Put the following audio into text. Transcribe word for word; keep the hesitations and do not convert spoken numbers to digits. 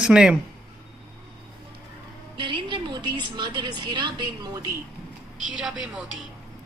Name. Narendra Modi's mother is Hiraben Modi. Hiraben Modi.